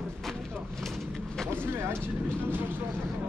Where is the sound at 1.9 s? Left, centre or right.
Right.